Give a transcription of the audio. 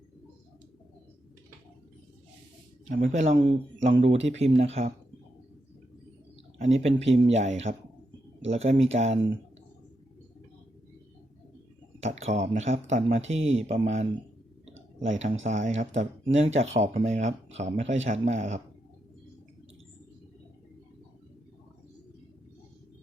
เพื่อนๆลองดูที่พิมพ์นะครับ อันนี้เป็นพิมพ์ใหญ่ครับ แล้วก็มีการ ตัดขอบนะครับ ตัดมาที่ประมาณ ไหล่ทางซ้ายครับ แต่เนื่องจากขอบทำไมครับ ขอบไม่ค่อยชัดมากครับ